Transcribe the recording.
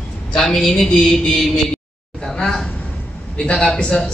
Kami ini di media karena ditanggapi.